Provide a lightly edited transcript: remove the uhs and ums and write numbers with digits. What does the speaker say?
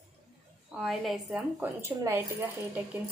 Oil వేసాం, కొంచెం లైట్గా హీట్ ఎక్కిన.